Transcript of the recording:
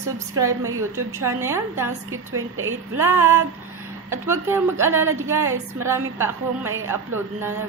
Subscribe my YouTube channel, Dansky28 Vlog. At huwag kayong mag-alala guys, marami pa akong mai-upload na.